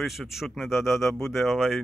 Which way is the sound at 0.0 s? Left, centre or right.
Centre.